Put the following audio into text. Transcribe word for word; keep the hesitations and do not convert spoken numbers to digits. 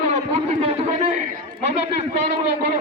పూర్తి చేసుకొని మొదటి స్థానంలో.